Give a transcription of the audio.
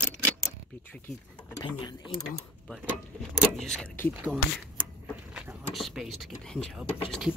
Be tricky depending on the angle, but you just gotta keep going. Not much space to get the hinge out, but just keep